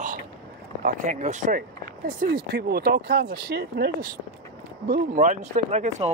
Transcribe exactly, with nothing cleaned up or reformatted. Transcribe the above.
I can't go straight. I see these people with all kinds of shit, and they're just, boom, riding straight like it's normal.